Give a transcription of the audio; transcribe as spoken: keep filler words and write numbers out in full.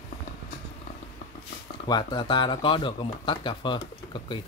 Và ta đã có được một tách cà phê cực kỳ.